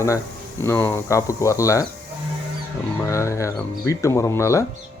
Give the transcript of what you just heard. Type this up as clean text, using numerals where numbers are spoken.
இன்னும் காப்புக்கு வரல. நம்ம வீட்டு மரம்னால.